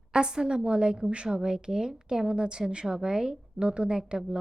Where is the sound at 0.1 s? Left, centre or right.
Centre.